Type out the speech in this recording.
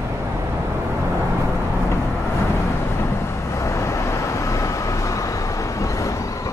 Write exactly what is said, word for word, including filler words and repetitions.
(no speech)